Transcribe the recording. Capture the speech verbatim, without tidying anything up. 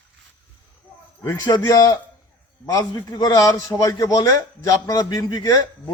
রিক্সা দিয়া মাছ বিক্রি করে আর সবাইকে বলে যে আপনারা বিএনপিকে।